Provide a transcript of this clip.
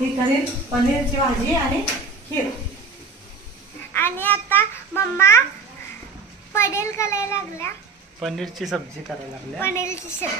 मी करेन पनीरची भाजी आणि खीर. आणि आता मम्मा पनीर करायला लागल्या. पनीरची सब्जी करायला लागल्या. पनीरची सब्जी.